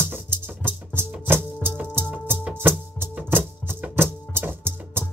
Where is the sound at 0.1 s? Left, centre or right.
Right.